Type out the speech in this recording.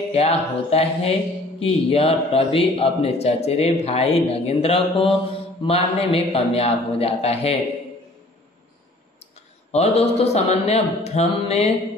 क्या होता है कि यह रवि अपने चचेरे भाई नगेंद्र को मारने में कामयाब हो जाता है। और दोस्तों सामान्य भ्रम में।